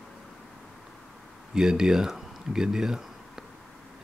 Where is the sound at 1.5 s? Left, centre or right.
Centre.